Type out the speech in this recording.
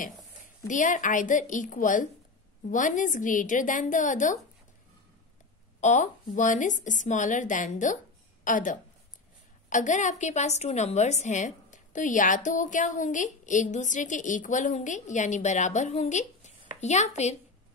They are either equal, one is greater than the other और one is smaller than the other. अगर आपके पास to numbers हैं तो या तो वो क्या होंगे, एक दूसरे के इक्वल होंगे यानी बराबर होंगे, या फिर।